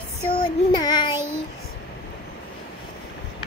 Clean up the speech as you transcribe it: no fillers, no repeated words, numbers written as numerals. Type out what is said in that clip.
So nice.